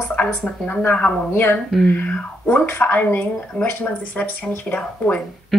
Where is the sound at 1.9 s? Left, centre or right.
Left.